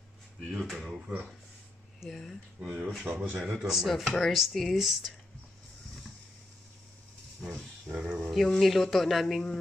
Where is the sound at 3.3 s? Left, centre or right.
Centre.